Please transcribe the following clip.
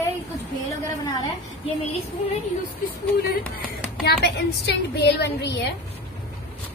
कुछ भेल वगैरह बना रहा है। ये मेरी स्पून है, ये उसकी स्पून है। यहाँ पे इंस्टेंट भेल बन रही है।